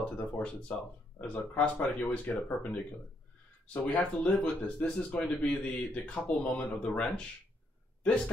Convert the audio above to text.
To the force itself. As a cross product, you always get a perpendicular. So we have to live with this. This is going to be the couple moment of the wrench. This